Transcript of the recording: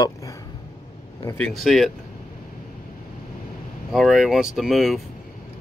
Up. If you can see it, already wants to move.